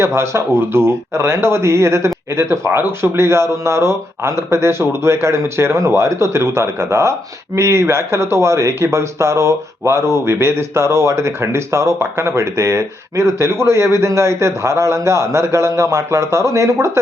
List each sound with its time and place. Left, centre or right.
0.0 s speech: right